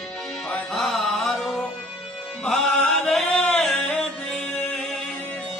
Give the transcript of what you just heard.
पधारो म्हारे देश।